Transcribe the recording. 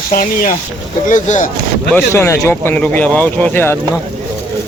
સાનિયા. કેટલી છે? 254 રૂપિયા ભાવ છો છે આજનો.